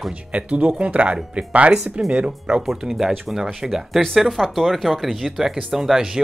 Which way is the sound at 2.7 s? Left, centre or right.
Centre.